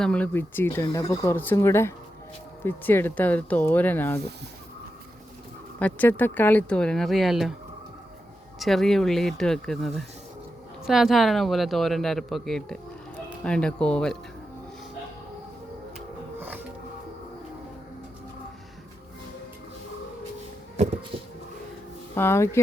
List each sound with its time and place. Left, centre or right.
0.0 s speech: centre
5.8 s speech: centre
8.5 s speech: centre
16.0 s music: centre
21.1 s a sound: right
22.1 s speech: centre